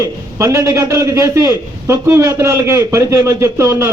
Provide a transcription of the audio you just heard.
12 గంటలకు చేసి తక్కువ వేతనాలకి పనిచేయమని చెప్తూ ఉన్నారు.